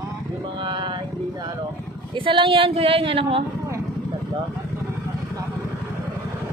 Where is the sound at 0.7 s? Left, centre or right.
Right.